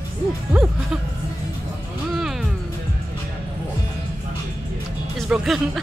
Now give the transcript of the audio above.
Ooh, ooh. It's broken.